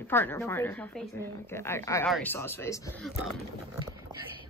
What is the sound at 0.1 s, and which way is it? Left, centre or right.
A woman's voice, centre.